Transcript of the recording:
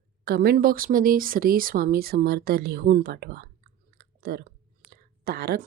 Comment बॉक्समध्ये श्री स्वामी समर्थ लिहून पाठवा. तर तारक.